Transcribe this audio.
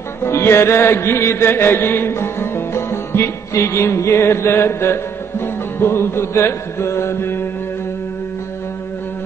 Yere gideyim, gittiğim yerlerde buldu dert beni.